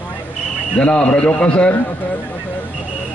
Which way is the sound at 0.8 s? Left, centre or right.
Centre.